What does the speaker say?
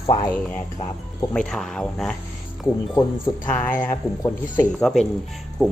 ไฟนะครับ พวกไม้เท้านะ กลุ่มคนสุดท้ายนะครับ กลุ่มคนที่ 4 ก็เป็นกลุ่ม